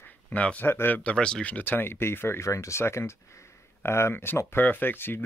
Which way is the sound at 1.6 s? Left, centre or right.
Left.